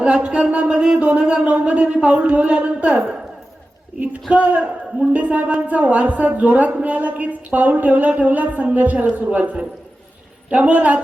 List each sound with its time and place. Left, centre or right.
0.0 s speech: centre
4.3 s a woman's voice: right